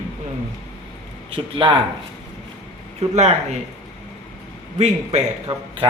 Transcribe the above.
ชุดล่าง ชุดล่างนี่ วิ่ง8ครับ